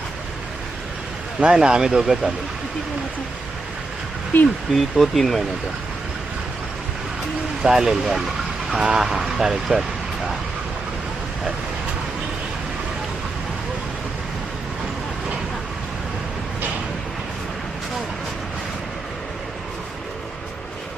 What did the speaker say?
नाही नाही, आम्ही दोघंच आलो. किती महिन्याचं? 3. तो 3 महिन्याचा. चालेल चालेल, हां हां, चालेल, चल, हां.